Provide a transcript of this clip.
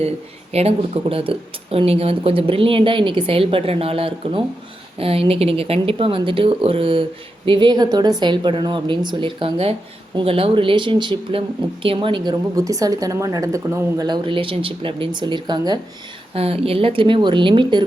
இடம் கொடுக்கக்கூடாது. நீங்கள் வந்து கொஞ்சம் ப்ரில்லியண்ட்டாக இன்றைக்கி செயல்படுற நாளாக இருக்கணும். இன்றைக்கி நீங்கள் கண்டிப்பாக வந்துட்டு ஒரு விவேகத்தோடு செயல்படணும் அப்படின்னு சொல்லியிருக்காங்க. உங்கள் லவ் ரிலேஷன்ஷிப்பில் முக்கியமாக நீங்கள் ரொம்ப புத்திசாலித்தனமாக நடந்துக்கணும் உங்கள் லவ் ரிலேஷன்ஷிப்பில் அப்படின்னு சொல்லியிருக்காங்க. எல்லாத்துலேயுமே ஒரு லிமிட்.